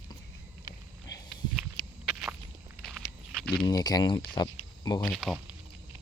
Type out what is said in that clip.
ดินนี่แข็งครับ สับบ่ค่อยเข้า